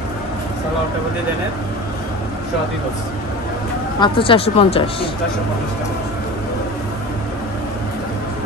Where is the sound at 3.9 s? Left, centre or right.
Centre.